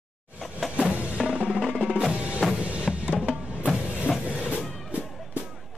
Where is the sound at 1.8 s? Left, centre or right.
Right.